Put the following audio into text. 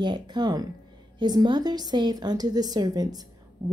Yet come. His mother saith unto the servants,